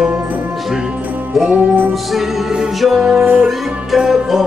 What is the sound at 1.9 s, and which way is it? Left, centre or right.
Music, centre.